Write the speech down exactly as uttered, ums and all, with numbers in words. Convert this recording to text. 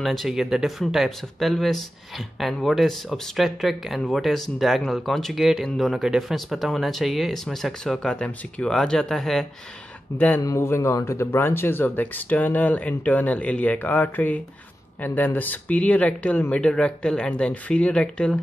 होना चाहिए the different types of pelvis and what is obstetric and what is diagonal conjugate, इन दोनों का difference पता होना चाहिए। इसमें से अक्सर औकात M C Q आ जाता है। Then moving on to the branches of the external, internal iliac artery, and then the superior rectal, middle rectal and the inferior rectal.